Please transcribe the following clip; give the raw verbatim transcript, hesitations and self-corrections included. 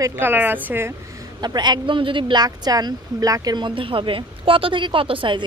Red colour আছে, তারপর একদম যদি ব্ল্যাক চান ব্ল্যাকের মধ্যে হবে। কত থেকে কত সাইজ?